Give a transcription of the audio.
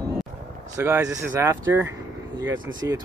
So guys, this is after. You guys can see it's